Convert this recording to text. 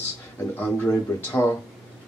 And André Breton.